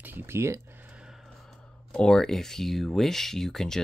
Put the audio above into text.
FTP it. Or if you wish, you can just